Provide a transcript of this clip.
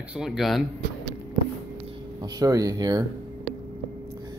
Excellent gun. I'll show you here.